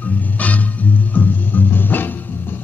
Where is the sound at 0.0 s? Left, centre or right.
Left.